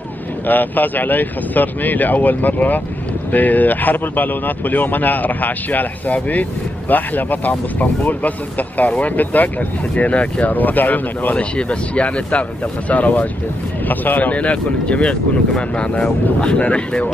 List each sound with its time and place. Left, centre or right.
0.5 s speech: left
11.3 s speech: left